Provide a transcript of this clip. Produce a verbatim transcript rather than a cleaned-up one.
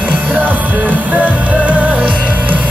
Trascendentes.